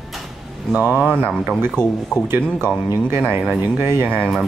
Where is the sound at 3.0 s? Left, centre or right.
Right.